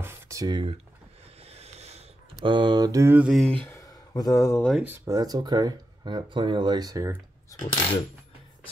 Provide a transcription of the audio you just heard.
To do the with the other lace, but that's okay. I got plenty of lace here. So what to do.